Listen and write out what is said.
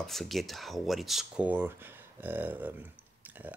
Forget what its core.